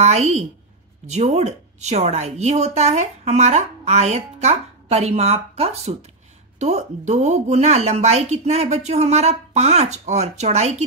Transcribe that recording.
लंबाई जोड़ चौड़ाई, ये होता है हमारा आयत का परिमाप का सूत्र। तो 2 गुना लंबाई कितना है बच्चों हमारा 5 और चौड़ाई।